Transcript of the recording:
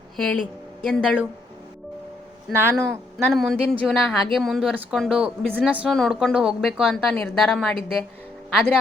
ಹೇಳಿ ಎಂದಳು. ನಾನು ನನ್ನ ಮುಂದಿನ ಜೀವನ ಹಾಗೆ ಮುಂದುವರಿಸ್ಕೊಂಡು ಬಿಸ್ನೆಸ್ನು ನೋಡಿಕೊಂಡು ಹೋಗಬೇಕು ಅಂತ ನಿರ್ಧಾರ ಮಾಡಿದ್ದೆ. ಆದರೆ.